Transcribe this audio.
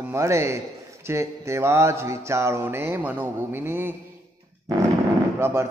મળે છે તેવા જ વિચારોને મનોભૂમિની પ્રબળ.